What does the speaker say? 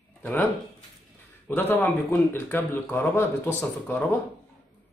تمام. وده طبعا بيكون الكابل الكهرباء بيتوصل في الكهرباء.